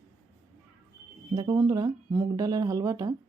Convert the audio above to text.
দেখো বন্ধুরা, মুগ ডালের হালুয়াটা।